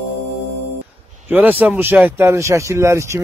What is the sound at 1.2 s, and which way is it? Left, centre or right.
Speech, right.